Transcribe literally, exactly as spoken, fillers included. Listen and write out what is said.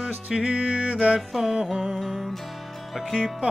To hear that phone. I keep